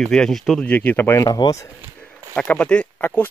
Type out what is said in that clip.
Vê a gente todo dia aqui trabalhando na roça, acaba até acostumando.